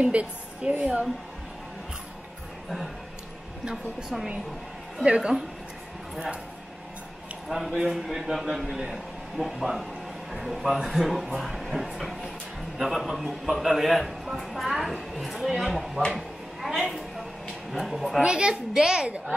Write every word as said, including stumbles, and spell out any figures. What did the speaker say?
Bits cereal. Now focus on me. There we go. Kaya, alam ko yung may vlog nila yan. Mukbang. Mukbang. Mukbang. Dapat magmukbang ka na yan. Mukbang? Ano yan? Mukbang? We just did.